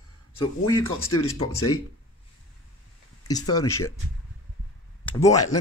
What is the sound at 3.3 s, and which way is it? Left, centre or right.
Speech, centre.